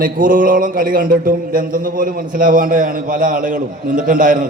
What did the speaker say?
മണിക്കൂറുകളോളം കളി കണ്ടിട്ടും ഇതെന്തെന്ന് പോലും മനസ്സിലാവാണ്ടാണ് പല ആളുകളും നിന്നിട്ടുണ്ടായിരുന്നത്.